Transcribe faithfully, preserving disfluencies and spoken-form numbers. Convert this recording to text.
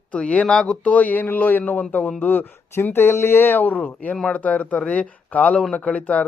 ಏನಾಗುತ್ತೋ ಏನಿಲ್ಲೋ ಎನ್ನುವಂಥ ಒಂದು ಚಿಂತೆಯಲ್ಲಿಯೇ ಅವರು ಏನು ಮಾಡ್ತಾ ಇರ್ತಾರೆ, ಕಾಲವನ್ನು ಕಳೀತಾ.